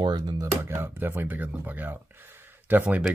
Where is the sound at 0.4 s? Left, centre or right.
Right.